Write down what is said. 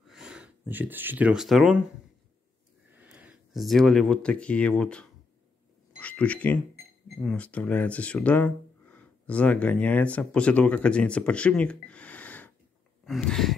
Значит, с четырех сторон сделали вот такие вот штучки. Он вставляется сюда, загоняется. После того, как оденется подшипник.